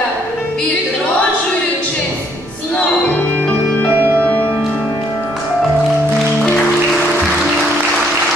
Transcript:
Відроджуючись знову.